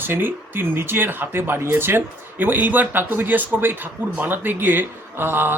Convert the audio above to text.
আসেনি, তিনি নিজের হাতে বানিয়েছেন। এবং এইবার ডাক্তারবাবু জিজ্ঞেস করবে, এই ঠাকুর বানাতে গিয়ে